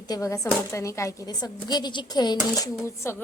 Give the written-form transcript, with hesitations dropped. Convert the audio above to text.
इथे बघा समर्थाने काय केले, सगळे तिची खेळणी, शूज सगळं.